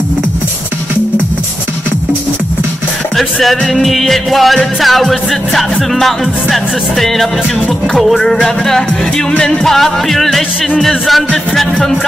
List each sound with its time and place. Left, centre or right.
3.2 s music: centre
7.9 s speech: centre
9.7 s music: centre